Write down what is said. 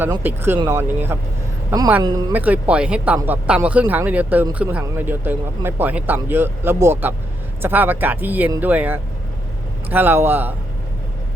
เราต้องติดเครื่องนอนอย่างเงี้ยครับ น้ำมันไม่เคยปล่อยให้ต่ำกว่าครึ่งถังเลยเดียวเติมครึ่งถังเลยเดียวเติมครับไม่ปล่อยให้ต่ำเยอะแล้วบวกกับสภาพอากาศที่เย็นด้วยฮะ ถ้าเรา